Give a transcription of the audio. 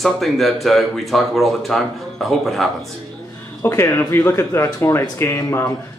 Something that we talk about all the time. I hope it happens. Okay, and if we look at tomorrow night's game,